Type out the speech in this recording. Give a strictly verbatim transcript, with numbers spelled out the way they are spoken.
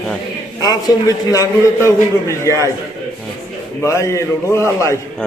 আসম নাগুলো তো হুন্ডো বিশ গাই ভাই, এই রোডও হালাই।